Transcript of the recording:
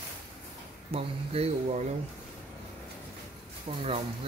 Bông cái gù rồi luôn. Con rồng.